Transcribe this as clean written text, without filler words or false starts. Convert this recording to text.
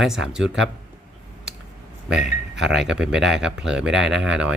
ให้3ชุดครับ แหมอะไรก็เป็นไปได้ครับเผลอไม่ได้นะฮานอย